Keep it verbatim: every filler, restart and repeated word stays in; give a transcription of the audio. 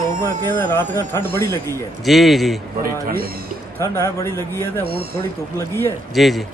मैं कहना रात का ठंड बड़ी लगी है। जी जी। बड़ी ठंड लगी। ठंड है, बड़ी लगी है, तो हूँ थोड़ी धुप लगी है। जी जी।